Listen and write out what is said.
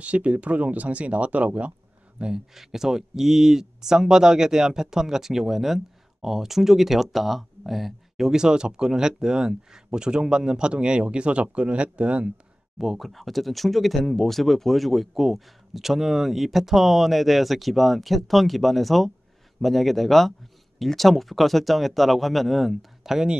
11% 정도 상승이 나왔더라고요. 네, 그래서 이 쌍바닥에 대한 패턴 같은 경우에는 충족이 되었다. 예, 여기서 접근을 했든 뭐 조정받는 파동에 여기서 접근을 했든 뭐 어쨌든 충족이 된 모습을 보여주고 있고, 저는 이 패턴에 대해서 패턴 기반에서 만약에 내가 1차 목표가를 설정했다라고 하면은 당연히